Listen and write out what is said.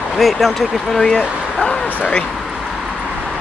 Wait, don't take your photo yet. Oh, sorry.